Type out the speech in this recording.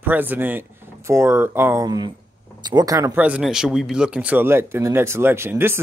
President for what kind of president should we be looking to elect in the next election? This